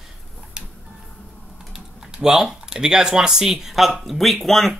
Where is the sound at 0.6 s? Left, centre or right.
Centre.